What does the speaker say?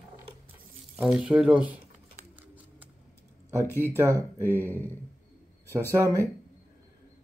Anzuelos Akita Sasame.